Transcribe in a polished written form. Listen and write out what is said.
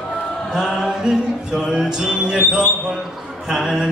나는 별 중에 별.